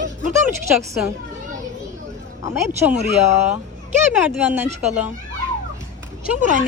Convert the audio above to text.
Buradan mı çıkacaksın? Ama hep çamur ya. Gel merdivenden çıkalım. Çamur anne.